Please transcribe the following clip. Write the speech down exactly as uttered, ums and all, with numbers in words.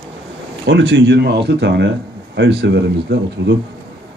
Onun için yirmi altı tane hayırseverimizle oturduk.